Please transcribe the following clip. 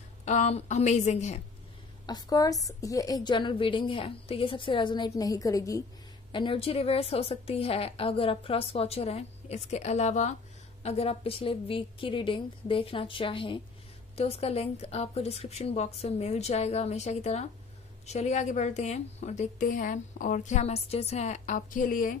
Amazing है। Of course ये एक जनरल रीडिंग है तो ये सबसे रेजोनेट नहीं करेगी। एनर्जी रिवर्स हो सकती है अगर आप क्रॉस वॉचर हैं। इसके अलावा अगर आप पिछले वीक की रीडिंग देखना चाहें तो उसका लिंक आपको डिस्क्रिप्शन बॉक्स में मिल जाएगा हमेशा की तरह। चलिए आगे बढ़ते हैं और देखते हैं और क्या मैसेजेस हैं आपके लिए।